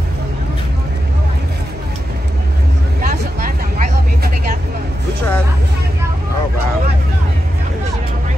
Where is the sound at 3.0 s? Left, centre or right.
Right.